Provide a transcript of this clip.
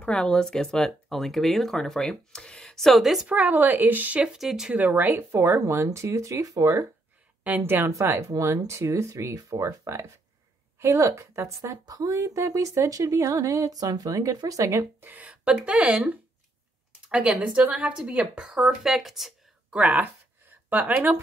Parabolas, guess what? I'll link a video in the corner for you. So this parabola is shifted to the right 4, 1, 2, 3, 4, and down 5, 1, 2, 3, 4, 5. Hey, look, that's that point that we said should be on it. So I'm feeling good for a second. But then, again, this doesn't have to be a perfect graph, but I know